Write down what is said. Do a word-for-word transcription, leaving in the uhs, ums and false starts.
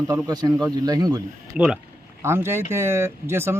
तालुका सेनगाव, जिल्हा हिंगोली. बोला. आमच्या इथे जे सम.